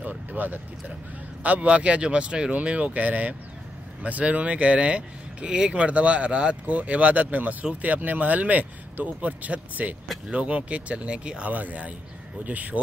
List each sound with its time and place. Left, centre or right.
0.3 s speech: right
11.5 s speech: right